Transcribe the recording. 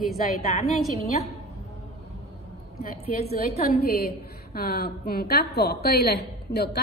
Thì dày tán nha anh chị mình nhé. Đấy, phía dưới thân thì các vỏ cây này được.